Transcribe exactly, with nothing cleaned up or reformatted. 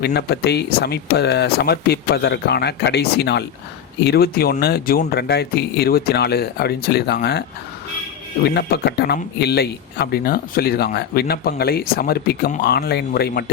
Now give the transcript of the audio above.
விண்ணப்பத்தை சமிப்ப சமர்ப்பிப்பதற்கான கடைசி நாள் இருபத்தி ஒன்று ஜூன் ரெண்டாயிரத்தி இருபத்தி நாலு அப்படின்னு சொல்லியிருக்காங்க. விண்ணப்ப கட்டணம் இல்லை அப்படின்னு சொல்லியிருக்காங்க. விண்ணப்பங்களை சமர்ப்பிக்கும் ஆன்லைன் முறை மட்டும்.